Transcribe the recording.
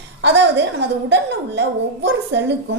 அதாவது நமது உடலில் உள்ள ஒவ்வொரு செல்லுக்கும்